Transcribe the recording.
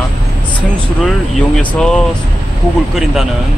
생수를 이용해서 국을 끓인다는.